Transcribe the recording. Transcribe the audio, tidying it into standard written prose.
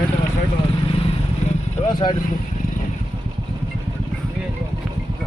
Side इसको।